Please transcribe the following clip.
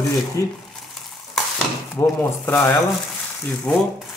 Abrir aqui, vou mostrar ela e vou